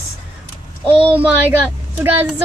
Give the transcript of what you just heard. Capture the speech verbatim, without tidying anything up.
Oh my god. So guys, it's